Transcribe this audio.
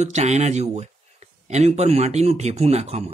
ચાયણા જેવું હોય, એની ઉપર માટીનું ઢેફું નાખવામાં.